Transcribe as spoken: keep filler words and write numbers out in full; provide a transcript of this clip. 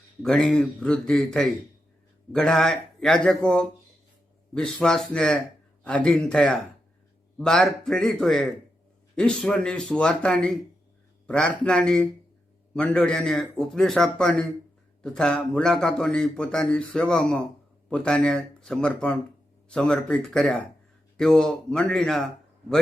ઘણી વૃદ્ધિ થઈ. ઘણા યાજકો વિશ્વાસને આધીન થયા. બાર પ્રેરિતોએ ઈશ્વરની સુવાર્તાની, પ્રાર્થનાની, મંડળીઓને ઉપદેશ આપવાની તથા મુલાકાતોની પોતાની સેવામાં પોતાને સમર્પણ સમર્પિત કર્યા. તેઓ મંડળીના.